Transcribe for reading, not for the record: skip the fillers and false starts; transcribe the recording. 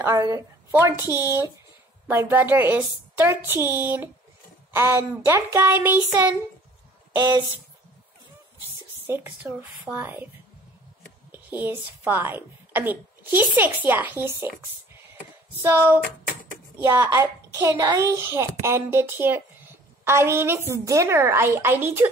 Are 14. My brother is 13. And that guy, Mason, is 6 or 5. He is 5. I mean, he's 6. Yeah, he's 6. So, yeah, can I end it here? I mean, it's dinner. I need to